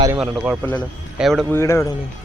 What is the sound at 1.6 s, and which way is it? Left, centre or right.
Speech, centre.